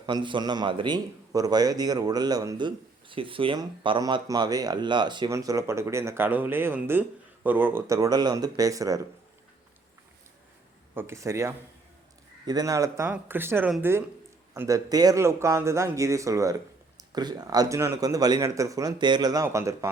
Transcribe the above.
வந்து சொன்ன மாதிரி ஒரு வயோதிகர் உடலில் வந்து சுயம் பரமாத்மாவே அல்லா சிவன் சொல்லப்படக்கூடிய அந்த கடவுளே வந்து ஒருத்தர் உடலில் வந்து பேசுகிறாரு. ஓகே, சரியா? இதனால தான் கிருஷ்ணர் வந்து அந்த தேரில் உட்கார்ந்து தான் கீதை சொல்வார். அர்ஜுனனுக்கு வந்து வழி நடத்துகிற ஃபுல்லாக தேரில் தான் உட்காந்துருப்பாங்க.